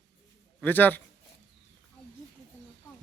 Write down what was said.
विचार.